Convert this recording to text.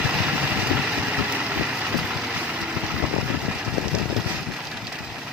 (no speech)